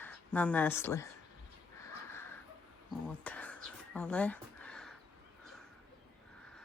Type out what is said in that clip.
Нанесли. От. Але.